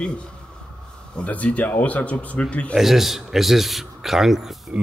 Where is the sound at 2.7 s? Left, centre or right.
Centre.